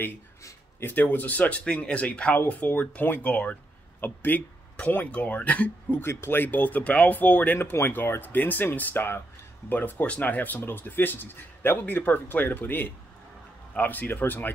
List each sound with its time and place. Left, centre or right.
0.4 s a sound: left
0.8 s speech: left
1.6 s speech: centre
5.9 s speech: left
7.5 s speech: left